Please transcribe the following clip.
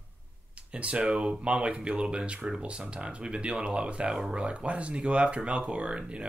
And so Manwe can be a little bit inscrutable sometimes. We've been dealing a lot with that where we're like, why doesn't he go after Melkor? And, you know,